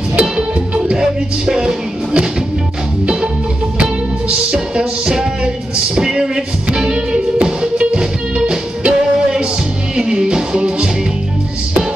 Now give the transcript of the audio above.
Levitate, set the sad spirit free. They swing from trees.